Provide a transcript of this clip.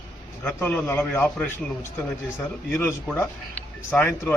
గతంలో 40 ఆపరేషన్లు ఉచితంగా చేశారు. ఈ రోజు కూడా సాయంత్రం.